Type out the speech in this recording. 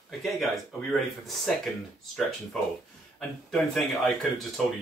Okay guys, are we ready for the second stretch and fold? And don't think I could have just told you.